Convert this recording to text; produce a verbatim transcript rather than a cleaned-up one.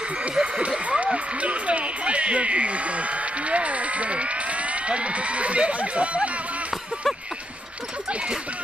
Nie. Nie.